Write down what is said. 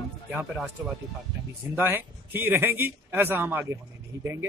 यहाँ पे राष्ट्रवादी ताकतें भी जिंदा हैं, ही रहेंगी, ऐसा हम आगे होने नहीं देंगे।